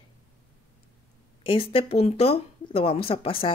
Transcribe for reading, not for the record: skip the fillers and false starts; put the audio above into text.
Este punto lo vamos a pasar.